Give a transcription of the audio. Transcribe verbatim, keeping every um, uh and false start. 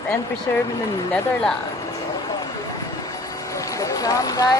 And preserved in the Netherlands. The tram, guys.